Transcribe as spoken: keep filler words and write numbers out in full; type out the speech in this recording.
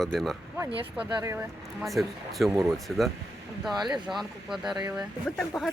Родина. Манеж подарили. Це в цьому році, так? Да? Да, лежанку подарили. Ви так багато.